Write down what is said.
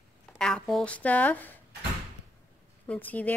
Apple stuff. You can see there.